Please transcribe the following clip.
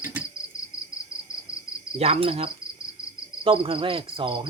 ย้ำนะครับ ต้มครั้งแรก2